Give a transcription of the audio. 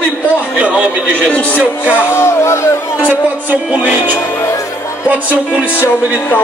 Não importa Em nome de Jesus. O seu cargo. Você pode ser um político, pode ser um policial militar.